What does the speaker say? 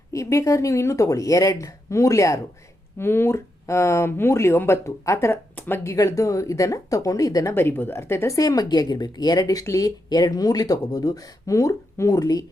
ಈ ಬೇಕಾದ್ರೆ ನೀವು ಇನ್ನೂ ತೊಗೊಳ್ಳಿ, 2 ಮೂರ್ಲಿ 6, 3 ಮೂರ್ಲಿ 9, ಆ ಥರ ಮಗ್ಗಿಗಳದ್ದು ಇದನ್ನು ತಗೊಂಡು ಇದನ್ನು ಬರಿಬೋದು. ಅರ್ಥ ಆಯ್ತಾ? ಸೇಮ್ ಮಗ್ಗಿ ಆಗಿರಬೇಕು. ಎರಡು ಎಷ್ಟಲಿ, ಎರಡು ಮೂರ್ಲಿ ತೊಗೋಬೋದು, ಮೂರು ಮೂರ್ಲಿ.